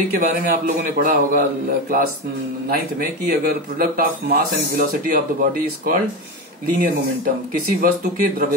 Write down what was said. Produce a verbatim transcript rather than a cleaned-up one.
के बारे में आप लोगों ने पढ़ा होगा क्लास नाइन्थ में कि अगर product of mass and velocity of the body is called linear momentum. किसी वस्तु के द्रव्य।